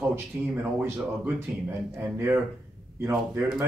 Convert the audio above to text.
Coached team and always a good team, and they're, you know, they're the